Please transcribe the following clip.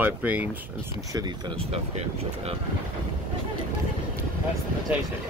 White beans and some chili kind of stuff here. Check it out. That's the potato.